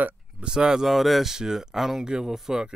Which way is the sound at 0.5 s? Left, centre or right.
Centre.